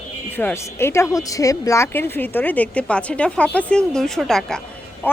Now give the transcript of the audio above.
Viewers, এটা হচ্ছে ব্ল্যাকের ভিতরে দেখতে পাচ্ছেন, এটা ফাপা সিল্ক 200 টাকা।